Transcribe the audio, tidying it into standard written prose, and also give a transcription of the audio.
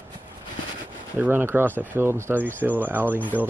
They run across that field and stuff. You see a little outing building.